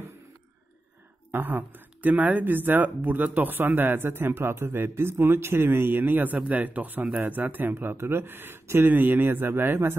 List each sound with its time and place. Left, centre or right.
1.3 s speech: right